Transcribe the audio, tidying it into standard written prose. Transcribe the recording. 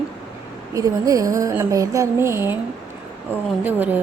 இது வந்து நம்ம எல்லாருமே வந்து ஒரு.